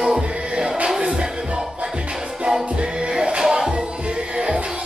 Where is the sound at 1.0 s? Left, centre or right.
Right.